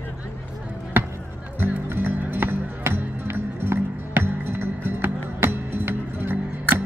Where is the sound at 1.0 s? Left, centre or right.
Right.